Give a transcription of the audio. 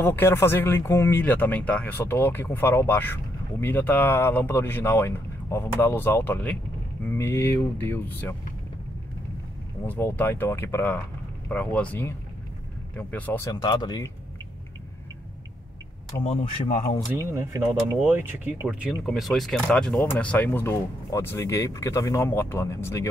Eu quero fazer ali com milha também, tá? Eu só tô aqui com o farol baixo. O milha tá a lâmpada original ainda. Ó, vamos dar a luz alta ali. Meu Deus do céu. Vamos voltar então aqui pra ruazinha. Tem um pessoal sentado ali, tomando um chimarrãozinho, né? Final da noite aqui, curtindo. Começou a esquentar de novo, né? Saímos do... Ó, desliguei porque tá vindo uma moto lá, né? Desliguei.